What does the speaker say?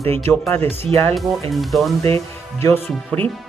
Yo padecí algo, en donde yo sufrí.